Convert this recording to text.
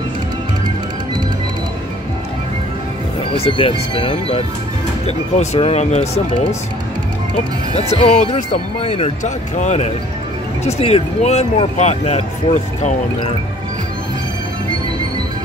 That was a dead spin, but getting closer on the symbols. Oh, there's the minor, doggone it. Just needed one more pot in that fourth column there.